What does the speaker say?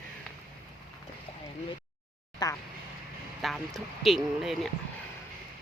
จะแขวนไว้ ตามทุกกิ่งเลยเนี่ย